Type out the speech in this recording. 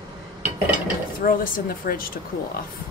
And throw this in the fridge to cool off.